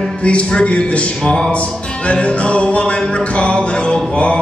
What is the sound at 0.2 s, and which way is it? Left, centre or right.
Speech, left.